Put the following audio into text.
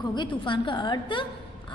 लिखोगे तूफान का अर्थ।